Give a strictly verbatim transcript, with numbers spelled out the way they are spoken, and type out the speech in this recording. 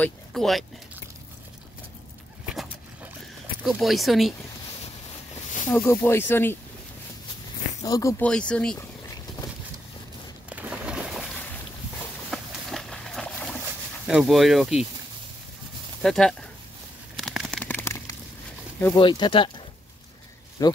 Go on. Good boy, Sonny. Oh, good boy, Sonny. Oh, good boy, Sonny. Oh boy, Loki. Ta-ta. Oh boy, ta-ta.